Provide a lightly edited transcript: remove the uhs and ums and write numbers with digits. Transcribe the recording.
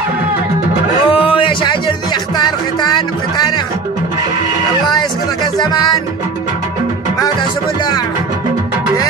اوه يا شاجر ذي اختار ختان بختانه، الله يسقطك الزمان ما تحسب الا.